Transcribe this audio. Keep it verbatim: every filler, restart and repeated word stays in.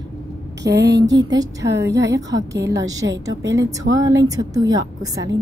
Cái gì tới chờ do ít họ cái là dễ cho bé lên chúa lên chúa tu dọ của xã linh.